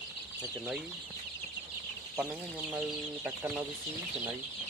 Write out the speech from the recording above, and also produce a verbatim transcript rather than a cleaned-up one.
ហើយចំណីប៉ុណ្ណឹងខ្ញុំនៅតែកិននៅវាស៊ីចំណី។